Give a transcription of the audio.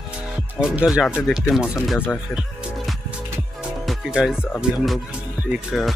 और उधर जाते देखते मौसम कैसा है फिर। ओके गाइस, अभी हम लोग एक